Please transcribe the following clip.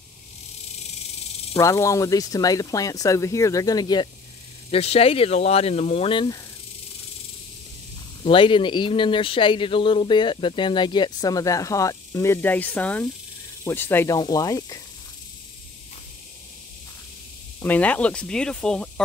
Right along with these tomato plants over here, they're going to get, they're shaded a lot in the morning. Late in the evening, they're shaded a little bit, but then they get some of that hot midday sun, which they don't like. I mean, that looks beautiful.